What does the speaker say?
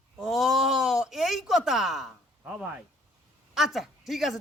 ও এই কথা। হ্যাঁ ভাই। আচ্ছা ঠিক আছে।